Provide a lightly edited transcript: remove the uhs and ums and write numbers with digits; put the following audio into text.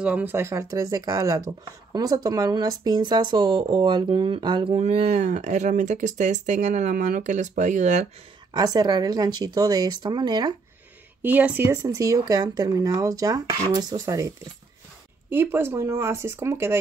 Vamos a dejar tres de cada lado. Vamos a tomar unas pinzas o alguna herramienta que ustedes tengan a la mano que les pueda ayudar a cerrar el ganchito de esta manera. Y así de sencillo quedan terminados ya nuestros aretes. Y pues bueno, así es como queda.